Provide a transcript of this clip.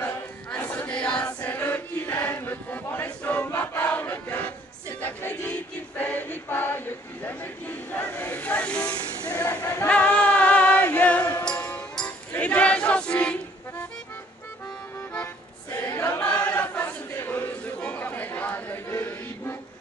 À sonner à celle qu'il aime, trompant l'estomac par le cœur. C'est à crédit qu'il fait ripaille, qu'il aime et qu'il a des amis. C'est la canaille. Eh bien j'en suis. C'est l'homme à la face terreuse, gros corps maigre à l'œil de hibou.